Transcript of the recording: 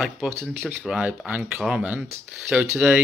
Like button, subscribe and comment. So today